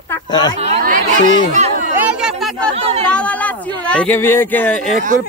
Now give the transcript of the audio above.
Sí. Ella está acostumbrado a la ciudad. Es que fíjate que es culpa.